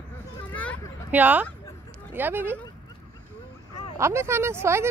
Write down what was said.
या बेबी आपने खाना स्वाद।